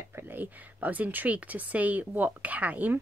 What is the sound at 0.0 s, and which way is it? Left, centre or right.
Speech, right.